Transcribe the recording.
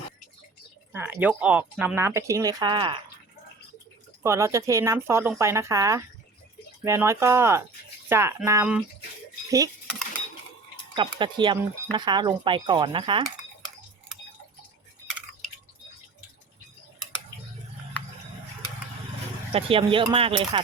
ยกออกนำน้ำไปทิ้งเลยค่ะ ก่อนเราจะเทน้ำซอสลงไปนะคะ แววน้อยก็จะนำพริก กับกระเทียมนะคะ ลงไปก่อนนะคะ กระเทียมเยอะมากเลยค่ะ